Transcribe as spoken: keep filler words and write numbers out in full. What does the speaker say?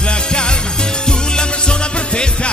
La calma, tú la persona perfecta.